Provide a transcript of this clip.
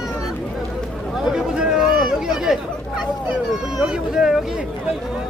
여기 보세요. 여기 여기. 여기 보세요. 여기.